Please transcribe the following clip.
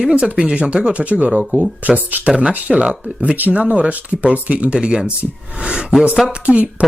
1953 roku przez 14 lat wycinano resztki polskiej inteligencji. Jej ostatki.